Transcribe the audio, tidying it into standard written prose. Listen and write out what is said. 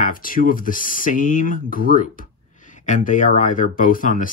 Have two of the same group, and they are either both on the